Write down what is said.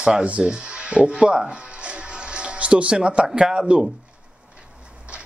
Fazer. Opa! Estou sendo atacado!